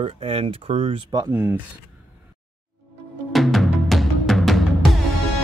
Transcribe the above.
and cruise buttons.